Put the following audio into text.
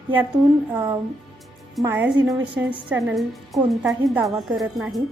यातून Maya's innovations channel कोणताही दावा करत नाही.